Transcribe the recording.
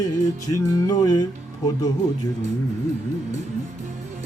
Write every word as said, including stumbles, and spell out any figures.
진노의 포도주를.